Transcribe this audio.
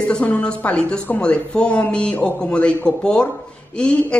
Estos son unos palitos como de foamy o como de icopor y